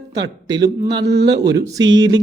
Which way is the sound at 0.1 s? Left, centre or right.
Centre.